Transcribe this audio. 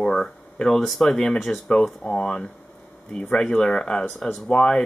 Or it'll display the images both on the regular as wide.